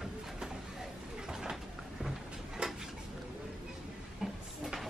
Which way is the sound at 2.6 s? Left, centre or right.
Right.